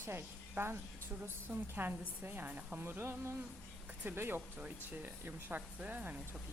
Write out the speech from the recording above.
Ben churros'un kendisi, yani hamurunun kıtırlığı yoktu. İçi yumuşaktı. Hani çok.